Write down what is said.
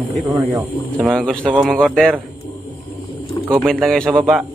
Di pa man. Sa mga gusto ko mag-order, comment lang kayo sa baba.